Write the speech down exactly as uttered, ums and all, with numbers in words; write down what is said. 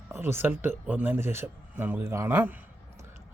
Result വന്നതിന് ശേഷം നമുക്ക് കാണാം.